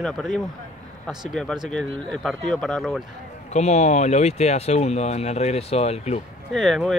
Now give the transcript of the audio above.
Perdimos, así que me parece que el partido para darlo vuelta. ¿Cómo lo viste a Segundo en el regreso al club? Bien, muy